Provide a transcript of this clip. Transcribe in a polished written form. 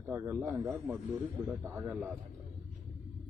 ಆಗಲ್ಲ, ಹಂಗಾಗಿ ಮದ್ಲೂರಿಗೆ ಬಿಡೋಕ್ಕಾಗಲ್ಲ ಅಂತ.